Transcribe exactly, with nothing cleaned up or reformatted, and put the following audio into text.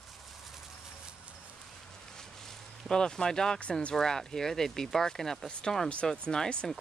Well, if my dachshunds were out here, they'd be barking up a storm, so it's nice and